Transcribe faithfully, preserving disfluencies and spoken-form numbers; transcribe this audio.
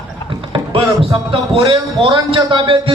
बरं, सप्ताह पोरे पोरांच्या ताब्यात.